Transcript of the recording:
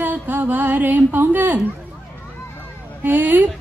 Kawarem ponggen. Hei.